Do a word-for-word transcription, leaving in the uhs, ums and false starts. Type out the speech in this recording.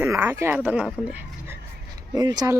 నాకే అర్థం కాకుంది. నేను చాలా.